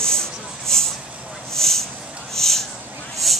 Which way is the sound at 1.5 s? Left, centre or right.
Centre.